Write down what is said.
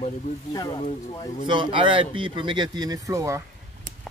So, alright, people, mi get in the flour.